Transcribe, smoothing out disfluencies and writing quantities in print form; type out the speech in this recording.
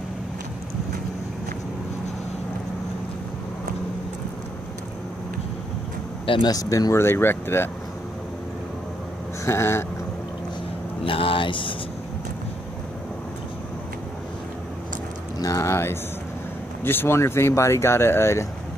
That must have been where they wrecked it at. Nice. Nice. Just wonder if anybody got a